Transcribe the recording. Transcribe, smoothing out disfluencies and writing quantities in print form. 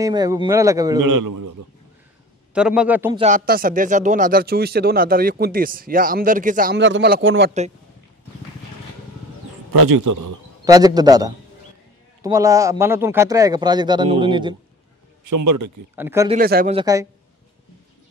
मिळाला का वेळ? मिळालं, मिळालं. तर मग तुमचा आत्ता सध्याचा 2024 ते 2029 या आमदारकीचा आमदार तुम्हाला कोण वाटतंय? प्राजक्त दादा. प्राजक्त दादा. तुम्हाला मनातून खात्री आहे का प्राजक्त दादा निवडून येतील? 100%. आणि कर्डिले साहेबांचं काय?